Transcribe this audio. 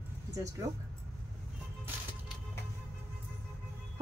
Just look.